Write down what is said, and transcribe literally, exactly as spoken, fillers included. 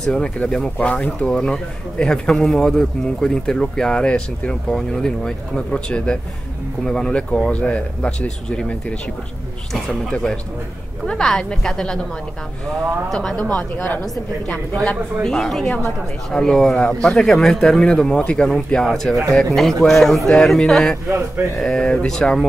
Che le abbiamo qua intorno e abbiamo modo comunque di interloquire e sentire un po' ognuno di noi come procede, come vanno le cose, darci dei suggerimenti reciproci, sostanzialmente questo. Come va il mercato della domotica? Insomma, domotica, ora non semplifichiamo, della building and automation. Allora, a parte che a me il termine domotica non piace, perché comunque è un termine eh, diciamo.